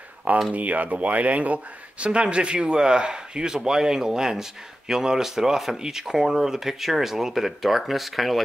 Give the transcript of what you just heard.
On the wide angle. Sometimes if you use a wide angle lens, you'll notice that off in each corner of the picture is a little bit of darkness, kind of like